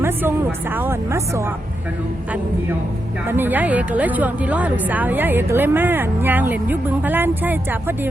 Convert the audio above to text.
มาส่งลูกสาวอันมาสอบ อัน บัดนี้ยายเอกก็เลยช่วงที่รอลูกสาวยายเอกก็เลยมาอันย่างเล่นอยู่บึงพระลานชัยจ้ะพอดี